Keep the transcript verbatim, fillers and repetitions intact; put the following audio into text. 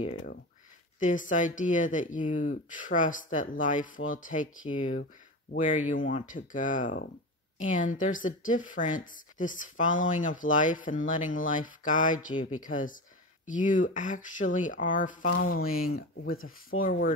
You. This idea that you trust that life will take you where you want to go. And there's a difference, this following of life and letting life guide you, because you actually are following with a forward.